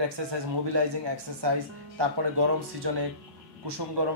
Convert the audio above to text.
Exercise, mobilising exercise, তারপরে গরম সিজনে কুসুম গরম।